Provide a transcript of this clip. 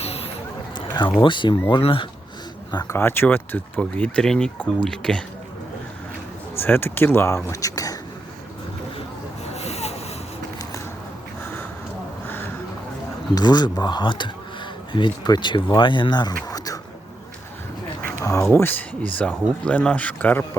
А ось і можна накачувати тут повітряні кульки. Це такі лавочки. Дуже багато відпочиває народу. А ось і загублена шкарпетка.